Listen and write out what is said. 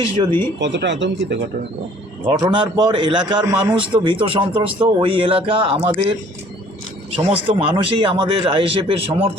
যদি কতটা আতঙ্কিত ঘটনার পর? ঘটনার পর এলাকার মানুষ তো ভীত সন্ত্রস্ত। ওই এলাকা আমাদের সমস্ত মানুষই আমাদের আইএসএফের সমর্থক।